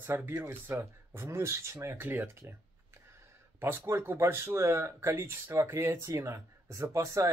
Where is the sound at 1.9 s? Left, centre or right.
Right.